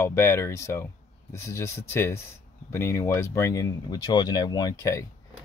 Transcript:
Battery, so this is just a test. But anyways, we're charging at 1K.